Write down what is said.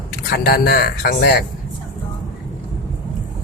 คันด้านหน้าครั้งแรก สำรอง